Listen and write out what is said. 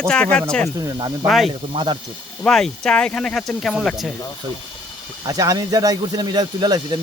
চা খাচ্ছেন? ভাই। মাদার চুপ। ভাই, চা এখানে খাচ্ছেন, কেমন লাগছে? আচ্ছা, আমি যা ট্রাই করছিলাম এটা তুলে লাগছে। এটা।